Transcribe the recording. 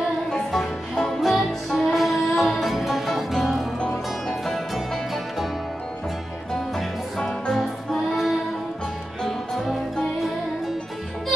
How much I love. I lost my guitar.